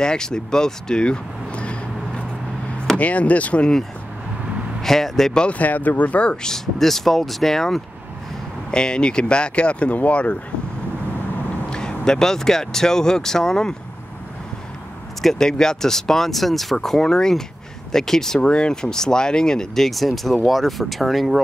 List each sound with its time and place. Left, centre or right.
0.0 s speech: centre
4.8 s speech: centre
5.4 s speech: left
6.4 s speech: centre; by 10.3 s left
11.7 s speech: centre
15.2 s speech: centre